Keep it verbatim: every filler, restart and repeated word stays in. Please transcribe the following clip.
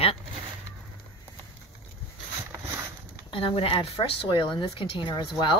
And I'm gonna add fresh soil in this container as well.